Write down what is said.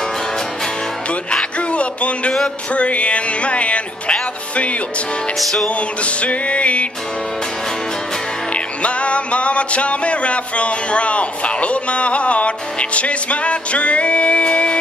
But I grew up under a praying man who plowed the fields and sowed the seed. And my mama taught me right from wrong, followed my heart and chased my dreams.